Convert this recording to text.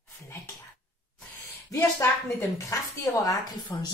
Fleckler. Wir starten mit dem Krafttier-Orakel von